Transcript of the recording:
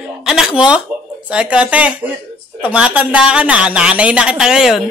Anak mo? Sabi ko, ate, tumatanda ka na, nanay na kita ngayon.